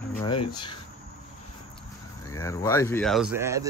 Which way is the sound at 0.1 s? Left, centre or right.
Centre.